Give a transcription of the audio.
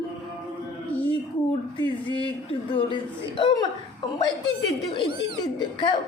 কি করতেছে, একটু ধরেছে। ও মা, ও মা, খাও।